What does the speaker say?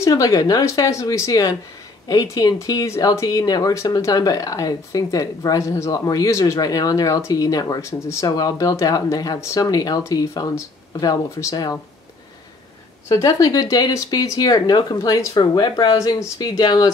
Reasonably good. Not as fast as we see on AT&T's LTE network some of the time, but I think that Verizon has a lot more users right now on their LTE network since it's so well built out and they have so many LTE phones available for sale. So definitely good data speeds here. No complaints for web browsing, speed downloads.